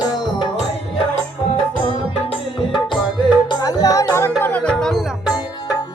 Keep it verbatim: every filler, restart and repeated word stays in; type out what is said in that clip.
అయ్యప్ప స్వామికి పదే పదే. తల్ల.